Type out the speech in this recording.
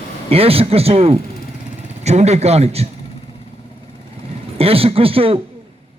യേശുക്രിസ്തു ചൂണ്ടിക്കാണിച്ചു. യേശുക്രിസ്തു.